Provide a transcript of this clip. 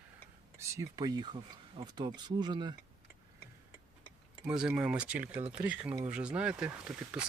Сів, поїхав. Авто обслужене. Ми займаємось тільки електричками, ви вже знаєте, хто підписаний.